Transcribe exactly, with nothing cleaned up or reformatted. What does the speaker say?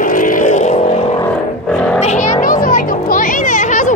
The handles are like a button and it has a